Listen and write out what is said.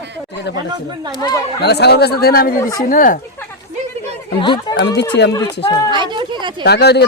ঠিক আছে, পাঠাচ্ছি। নাহলে ছাগল কাছে দেন, আমি দিয়ে দিচ্ছি না, আমি দিচ্ছি সব। টাকা ওইদিকে।